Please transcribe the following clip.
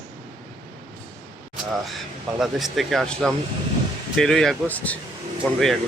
বাংলাদেশ থেকে আসলাম 13ই August, 15ই August.